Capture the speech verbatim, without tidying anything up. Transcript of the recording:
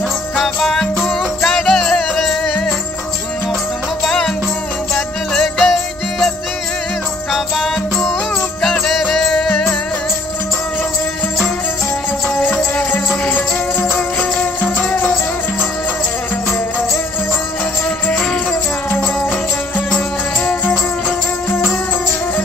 رکھاں وانگو کھڑے رہے۔ موسم وانگو بدل گئے جی اسیں رکھاں وانگو کھڑے رہے۔